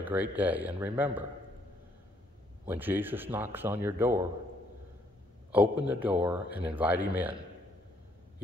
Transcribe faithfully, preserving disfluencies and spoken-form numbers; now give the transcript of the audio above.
A great day, and remember, when Jesus knocks on your door, open the door and invite him in.